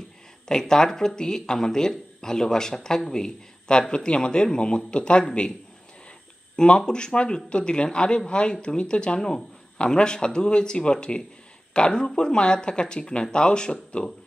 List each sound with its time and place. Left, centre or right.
0.5 s a man's voice: centre
6.5 s a man's voice: left